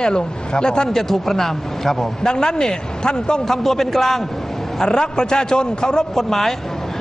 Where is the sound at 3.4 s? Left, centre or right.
Centre.